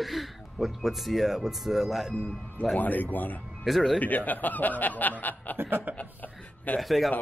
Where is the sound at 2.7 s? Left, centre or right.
Left.